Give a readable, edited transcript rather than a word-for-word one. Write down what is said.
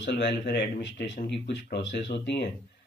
Social welfare administration की कुछ process होती हैं।